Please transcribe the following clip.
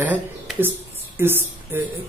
हैं। इस।